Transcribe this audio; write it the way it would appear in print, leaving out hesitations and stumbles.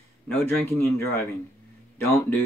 No drinking and driving. Don't do